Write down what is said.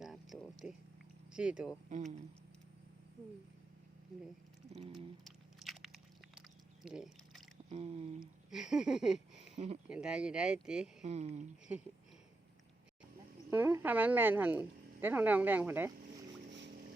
สามตัวติ สี่ตัว นี่ นี่ เห็นได้อยู่ได้ติ ถ้ามันแม่นหั่น เต้นทองแดงแดงพุ่นเด้